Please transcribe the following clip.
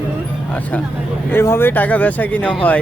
আচ্ছা, এভাবেই টাকা বেচা কিনা হয়।